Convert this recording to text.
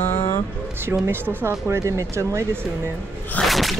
白飯とさ、これでめっちゃうまいですよね。